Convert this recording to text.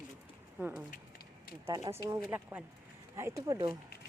Tanaw sa imong gilakwan. Ah, ito po do.